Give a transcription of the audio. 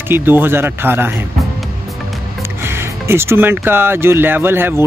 की 2018 है। इंस्ट्रूमेंट का जो लेवल है वो।